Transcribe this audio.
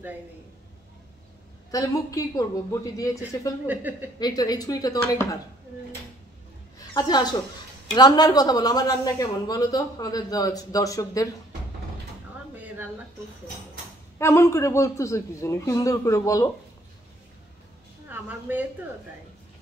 দেয়নি। তাহলে মুখ কি করবো, বটি দিয়ে চেঁচে ফেলবো? এই ছুরিটা তো অনেক ধার। আচ্ছা আসো, রান্নার কথা বলো। আমার রান্না কেমন বলো তো আমাদের দর্শকদের। আমার মেয়ের রান্না খুব সুন্দর। এমন করে বলতেছো কি জন্য, সুন্দর করে বলো। আমার মেয়ে তো তাই।